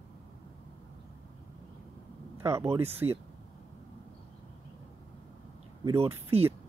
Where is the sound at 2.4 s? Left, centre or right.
Centre.